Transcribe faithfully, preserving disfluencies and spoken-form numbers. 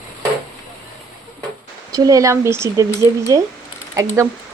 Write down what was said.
চলে এলাম বৃষ্টিতে ভিজে ভিজে একদম।